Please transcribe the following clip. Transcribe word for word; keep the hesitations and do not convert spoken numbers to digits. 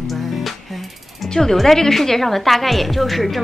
就留在这个世界上的大概也就是这。